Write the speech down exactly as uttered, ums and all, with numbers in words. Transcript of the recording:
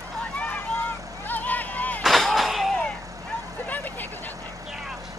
Too bad we can't go down there. Yeah.